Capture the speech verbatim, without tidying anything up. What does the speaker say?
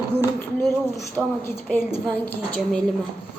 Görüntüleri oluştu ama gidip eldiven giyeceğim elime.